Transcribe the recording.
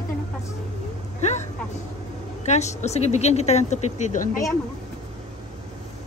Ito na cash. Ha? Cash. Cash? O sige, bigyan kita ng 250 doon. Kaya mo na.